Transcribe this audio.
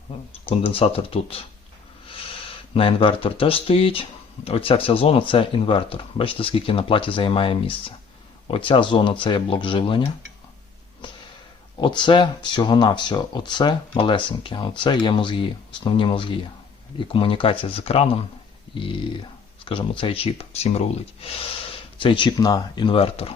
Конденсатор тут на інвертор теж стоїть. Оця вся зона — це інвертор. Бачите, скільки на платі займає місце. Оця зона — це є блок живлення. Оце всього-навсього, оце малесеньке, оце є мозги, основні мозги. І комунікація з екраном, і, скажімо, цей чіп всім рулить. Цей чіп на інвертор.